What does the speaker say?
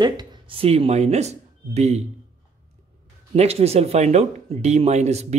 Set C minus B. Next we shall find out D minus B.